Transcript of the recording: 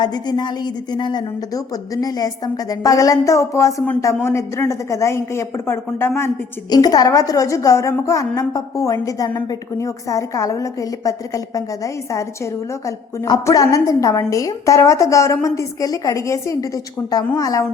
అది తినాలి ఇది తినాలి అని ఉండదు. పొద్దున్నే లేస్తాం కదండి, పగలంతా ఉపవాసం ఉంటాము, నిద్ర ఉండదు కదా, ఇంకా ఎప్పుడు పడుకుంటామా అనిపించింది. ఇంకా తర్వాత రోజు గౌరమ్మకు అన్నం పప్పు వండి దండం పెట్టుకుని ఒకసారి కాలువలోకి వెళ్ళి పత్రి కలిపాం కదా, ఈసారి చెరువులో కలుపుకుని అప్పుడు అన్నం తింటామండి. తర్వాత గౌరమ్మను తీసుకెళ్లి కడిగేసి ఇంటికి తెచ్చుకుంటాము. అలా.